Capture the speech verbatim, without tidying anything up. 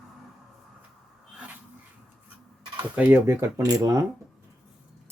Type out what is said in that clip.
இப்போ கையை அப்படியே கட் பண்ணிடலாம்.